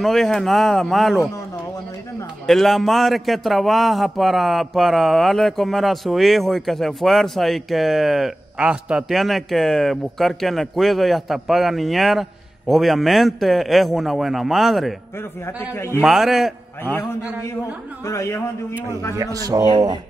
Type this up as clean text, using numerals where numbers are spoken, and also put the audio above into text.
No dije nada malo. No, no dije nada malo. La madre que trabaja para darle de comer a su hijo y que se esfuerza y que hasta tiene que buscar quien le cuide y hasta paga niñera, obviamente es una buena madre. Pero fíjate que ahí madre, es donde un hijo, pero ahí es donde un hijo casi no lo entiende.